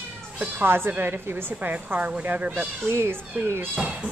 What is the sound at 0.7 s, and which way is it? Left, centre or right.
Speech, right.